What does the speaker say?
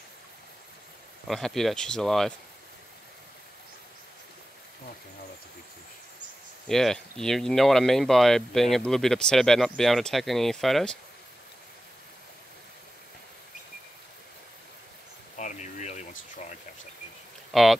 I'm happy that she's alive. Fucking hell, that's a big fish. Yeah, you know what I mean by being a little bit upset about not being able to take any photos? Part of me really wants to try and catch that fish. Oh,